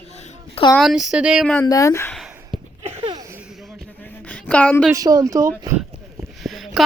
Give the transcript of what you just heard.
Kaan istedi Eymen'den. Kaan'da şu an top.